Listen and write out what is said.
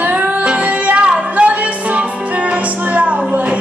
I love you so fiercely, I.